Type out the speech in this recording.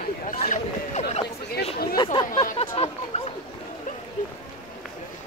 계속 보면서.